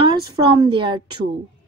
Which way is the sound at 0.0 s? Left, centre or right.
Centre.